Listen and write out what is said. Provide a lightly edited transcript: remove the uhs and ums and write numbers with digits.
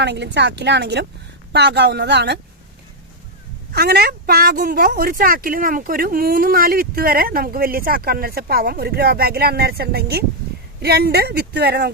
ആണെങ്കിലും ചാക്കിലാണെങ്കിലും പാകാവുന്നതാണ്. അങ്ങനെ പാകുമ്പോൾ ഒരു ചാക്കിൽ നമുക്കൊരു 3-4 വിത്ത് വരെ നമുക്ക് വലിയ ചാക്കാണെന്ന് വെച്ചാൽ പാവാം. ഒരു ഗ്രോ ബാഗിലാണെന്ന് വെച്ചിട്ടുണ്ടെങ്കിൽ 2 വിത്ത് വരെ നമുക്ക്.